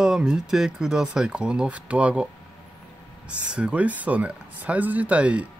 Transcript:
見てください、この太顎。すごいっすよね。サイズ自体。